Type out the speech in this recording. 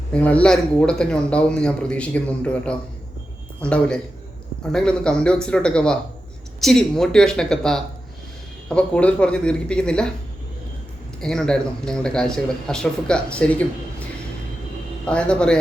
നിങ്ങളെല്ലാവരും കൂടെ തന്നെ ഉണ്ടാവുമെന്ന് ഞാൻ പ്രതീക്ഷിക്കുന്നുണ്ട് കേട്ടോ. ഉണ്ടാവില്ലേ? ഉണ്ടെങ്കിലൊന്ന് കമൻറ്റ് ബോക്സിലോട്ടൊക്കെ വാ, ഇച്ചിരി മോട്ടിവേഷനൊക്കെ താ. അപ്പോൾ കൂടുതൽ പറഞ്ഞ് ദീർഘിപ്പിക്കുന്നില്ല. എങ്ങനെ ഉണ്ടായിരുന്നു ഞങ്ങളുടെ കാഴ്ചകൾ? അഷ്റഫുക്ക ശരിക്കും എന്താ പറയുക.